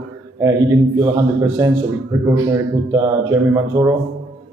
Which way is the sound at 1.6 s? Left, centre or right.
Centre.